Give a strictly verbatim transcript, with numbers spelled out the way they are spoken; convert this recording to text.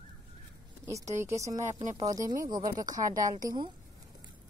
इस तरीके से मैं अपने पौधे में गोबर का खाद डालती हूँ।